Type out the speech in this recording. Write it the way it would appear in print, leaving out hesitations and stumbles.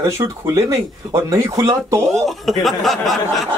Parachute खुले नहीं और नहीं खुला तो?